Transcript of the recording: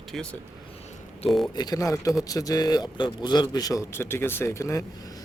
ঠিক আছে। তো এখানে আরেকটা হচ্ছে যে আপনার বোঝার বিষয় হচ্ছে, ঠিক আছে, এখানে।